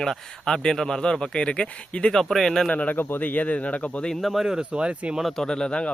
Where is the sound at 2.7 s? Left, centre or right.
Left.